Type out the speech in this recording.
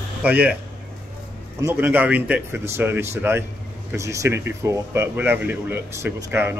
So yeah, I'm not going to go in depth with the service today because you've seen it before, but we'll have a little look, see what's going on.